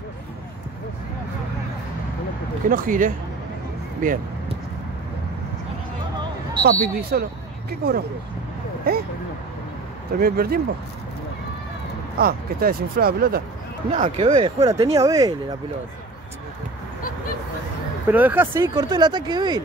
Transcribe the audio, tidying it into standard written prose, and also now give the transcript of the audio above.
Que no gire. Bien. Papi solo. ¿Qué cobró? ¿Eh? ¿Terminó el primer tiempo? Ah, que está desinflada la pelota. Nada que ver, fuera tenía Vélez la pelota. Pero dejase ahí, cortó el ataque de Vélez.